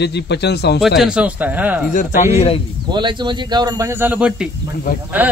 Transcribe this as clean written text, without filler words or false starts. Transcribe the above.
जी पचन संस्था पचन संस्था आहे, हा. ती जर चांगली राहिली. बोलायचं म्हणजे गावरान भाषा झालं भट्टी.